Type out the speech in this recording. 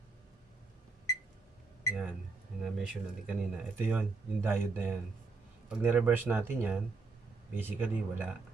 Yan, yung na-measure natin kanina. Ito yon, yung diode na yan. Pag ni-reverse natin yan, basically wala.